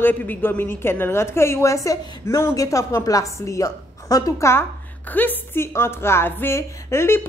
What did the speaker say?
Repiblik Dominikèn nan, l rantre USA, men ou gentan pran plas li an. Antouka, Christie antrave, li.